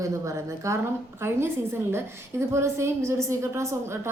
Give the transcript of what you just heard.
എന്ന് പറയുന്നത്. കാരണം കഴിഞ്ഞ സീസണിൽ ഇതുപോലെ സെയിം ഒരു സീക്രട്ട് ടാസ്ക്.